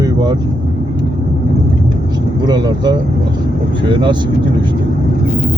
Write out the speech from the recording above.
Var. İşte buralarda bak, o köye nasıl gidiliyor işte.